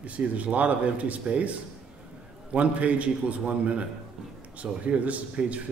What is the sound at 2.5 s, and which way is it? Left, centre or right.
Speech, right.